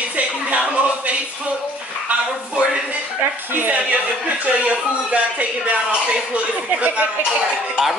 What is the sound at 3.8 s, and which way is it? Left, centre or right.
Speech, right.